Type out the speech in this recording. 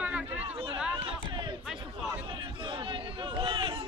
Mai stufato.